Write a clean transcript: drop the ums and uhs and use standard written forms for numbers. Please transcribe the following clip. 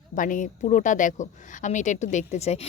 মানে পুরোটা দেখো, আমি এটা একটু দেখতে চাই।